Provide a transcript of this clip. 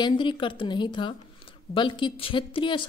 केंद्रीकृत नहीं था, बल्कि क्षेत्रीय।